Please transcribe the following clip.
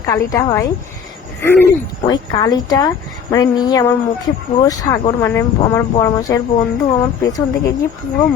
কালিটা হয়, ওই কালিটা মানে নিয়ে আমার মুখে পুরো সাগর, মানে আমার বড়মশাইয়ের বন্ধু আমার পেছন থেকে গিয়ে পুরো।